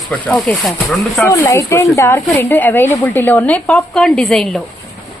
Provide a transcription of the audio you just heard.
Okay sir. రెండు. So light and dark రెండు అవైలబిలిటీలో ఉన్నాయి పాప్కార్న్ డిజైన్ లో.